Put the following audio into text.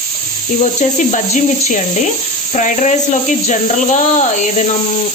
ఇవి వచ్చేసి బజ్జీ మిర్చి అండి. ఫ్రైడ్ రైస్లోకి జనరల్గా ఏదైనా